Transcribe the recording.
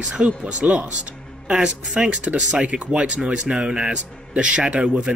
Hope was lost, as thanks to the psychic white noise known as the Shadow Within.